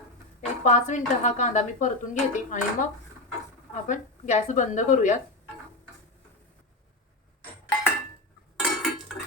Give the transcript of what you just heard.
एक 5 मिनटं हा कांदा मी परतून घेते आणि मग आपण गॅस बंद करूयात.